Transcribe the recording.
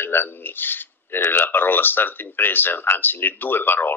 La parola Start Impresa, anzi le due parole.